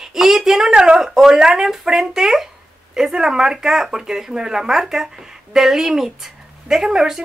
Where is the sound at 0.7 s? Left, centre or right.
Centre.